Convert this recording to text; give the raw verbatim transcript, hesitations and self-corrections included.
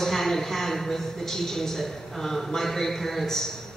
Hand in hand with the teachings that uh, my great parents.